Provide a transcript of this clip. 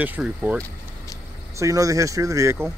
History report, so you know the history of the vehicle.